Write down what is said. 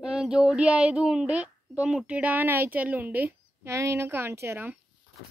ജോഡിയായതുകൊണ്ട് ഇപ്പം മുട്ടിടാനായിട്ടെല്ലാം ഉണ്ട്. ഞാൻ ഇതിനെ കാണിച്ചു തരാം.